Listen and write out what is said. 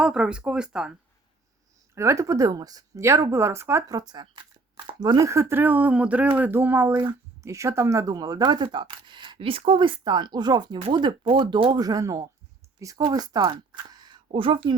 Про військовий стан. Давайте подивимось. Я робила розклад про це. Вони хитрили, мудрили, думали і що там надумали. Давайте так. Військовий стан у жовтні буде подовжено. Військовий стан у жовтні.